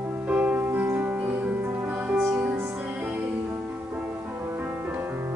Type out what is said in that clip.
And in the fields of thoughts you stay.